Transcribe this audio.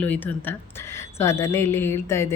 ಹೋಯಿತು ಅಂತ. ಸೊ ಅದನ್ನೇ ಇಲ್ಲಿ ಹೇಳ್ತಾ ಇದ್ದೆ.